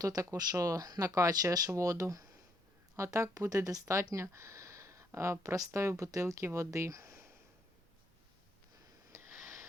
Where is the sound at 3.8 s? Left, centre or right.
Right.